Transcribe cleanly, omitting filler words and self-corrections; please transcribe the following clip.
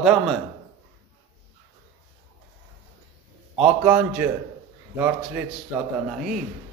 Ադամը ականջը դարձրեց սատանային։